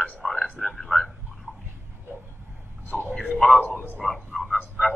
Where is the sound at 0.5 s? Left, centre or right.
Centre.